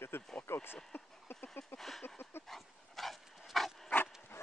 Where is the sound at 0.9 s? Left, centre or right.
Left.